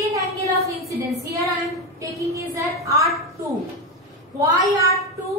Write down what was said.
Angle of incidence here I am taking is at R2. Why R2?